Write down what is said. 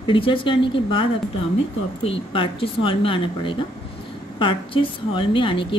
Recharge करने के बाद आप काम है तो आपको परचेस हॉल में आना पड़ेगा। परचेस हॉल में आने के